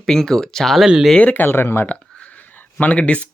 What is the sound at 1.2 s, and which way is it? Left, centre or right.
Speech, left.